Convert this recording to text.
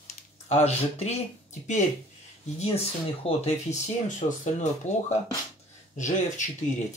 HG3. Теперь единственный ход F7, все остальное плохо. GF4.